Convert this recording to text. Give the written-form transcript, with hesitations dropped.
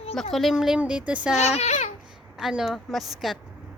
Makulimlim dito sa ano, Muscat.